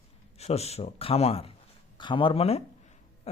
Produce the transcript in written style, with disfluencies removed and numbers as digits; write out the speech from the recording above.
শস্য। খামার, খামার মানে